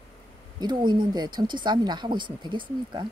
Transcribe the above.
이러고 있는데 정치 싸움이나 하고 있으면 되겠습니까?